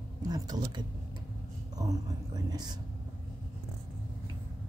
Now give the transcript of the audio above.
I have to look at, oh my goodness.